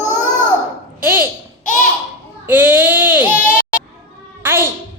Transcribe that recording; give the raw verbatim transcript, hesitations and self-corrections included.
A. A. I.